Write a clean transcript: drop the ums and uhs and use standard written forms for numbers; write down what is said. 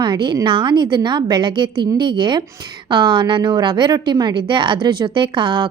ಮಾಡಿ ನಾನು ಇದನ್ನು ಬೆಳಗ್ಗೆ ತಿಂಡಿಗೆ ನಾನು ರವೆ ರೊಟ್ಟಿ ಮಾಡಿದ್ದೆ, ಅದರ ಜೊತೆ.